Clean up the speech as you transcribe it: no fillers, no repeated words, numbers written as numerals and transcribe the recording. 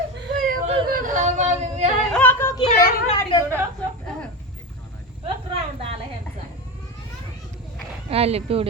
हो, की आली गाडी घेऊन. हो, हो, हो. राऊंड आला ह्यांचा. आले पिवळे.